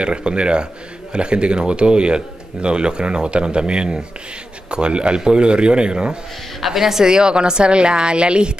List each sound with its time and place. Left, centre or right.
0.0 s speech: right
6.6 s a woman's voice: centre
7.1 s speech: right